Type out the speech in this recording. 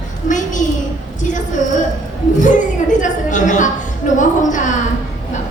ไม่มีที่จะซื้อ ไม่มีเงินที่จะซื้อใช่ไหมคะ หนูก็คงจะแบบ